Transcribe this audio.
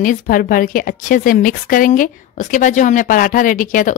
भर भर के अच्छे से मिक्स करेंगे। उसके बाद जो हमने पराठा रेडी किया था।